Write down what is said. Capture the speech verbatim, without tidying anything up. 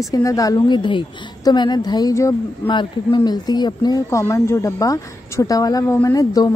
इसके अंदर डालूंगी दही। तो मैंने दही जो मार्केट में मिलती है अपने कॉमन जो डब्बा छोटा वाला, वो मैंने दो।